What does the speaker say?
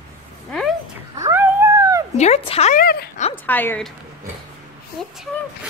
I'm tired. You're tired? I'm tired. You're tired?